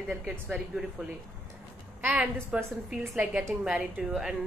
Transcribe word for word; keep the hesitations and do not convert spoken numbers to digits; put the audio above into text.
Their kids very beautifully. And this person feels like getting married to you, and